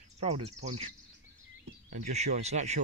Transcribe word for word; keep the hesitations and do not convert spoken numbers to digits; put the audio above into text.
Proud as punch. And just showing, so that shows.